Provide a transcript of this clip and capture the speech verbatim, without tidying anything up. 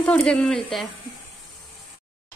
थोड़ी देर में मिलते हैं।